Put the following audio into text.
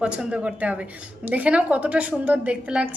পছন্দ করতে হবে। দেখে নাও কতটা সুন্দর দেখতে লাগছে।